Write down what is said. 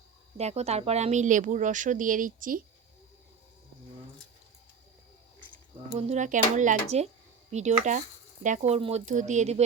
দেখো তারপরে আমি লেবুর রসও দিয়ে দিচ্ছি। বন্ধুরা কেমন লাগছে ভিডিওটা দেখো, ওর মধ্যেও দিয়ে দিব।